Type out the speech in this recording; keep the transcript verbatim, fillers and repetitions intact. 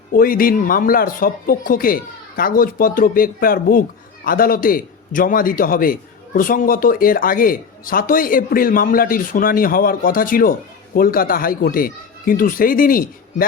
ওই দিন মামলার সব পক্ষকে কাগজপত্র, পেপার বুক আদালতে জমা দিতে হবে। প্রসঙ্গত, এর আগে সাতই এপ্রিল মামলাটির শুনানি হওয়ার কথা ছিল কলকাতা হাইকোর্টে, কিন্তু সেই দিনই।